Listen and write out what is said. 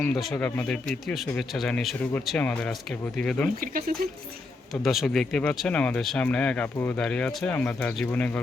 দর্শক, আপনাদের প্রীতি ও শুভেচ্ছা জানিয়ে শুরু করছি আমাদের আজকের প্রতিবেদন। তো দর্শক, দেখতে পাচ্ছেন আমাদের সামনে এক আপু দাঁড়িয়ে আছে। আমরা তার জীবনের গল্প।